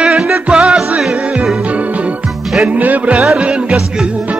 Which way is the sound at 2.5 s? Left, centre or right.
Right.